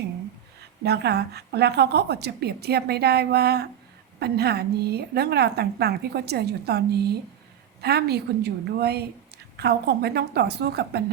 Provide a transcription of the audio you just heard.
นะคะ และเขาก็อดจะเปรียบเทียบไม่ได้ว่า ปัญหานี้เรื่องราวต่างๆ ที่เขาเจออยู่ตอนนี้ ถ้ามีคุณอยู่ด้วย เขาคงไม่ต้องต่อสู้กับปัญ